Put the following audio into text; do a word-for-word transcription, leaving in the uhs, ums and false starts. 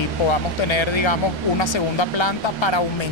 Podamos tener, digamos, una segunda planta para aumentar.